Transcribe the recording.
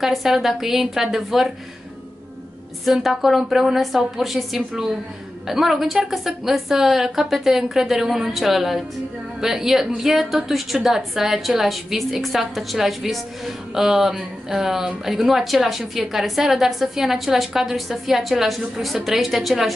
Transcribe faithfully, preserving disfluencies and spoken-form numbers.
Seară dacă ei într-adevăr sunt acolo împreună sau pur și simplu, mă rog, încearcă să, să capete încredere unul în celălalt. E, e totuși ciudat să ai același vis, exact același vis, uh, uh, adică nu același în fiecare seară, dar să fie în același cadru și să fie același lucru și să trăiești același.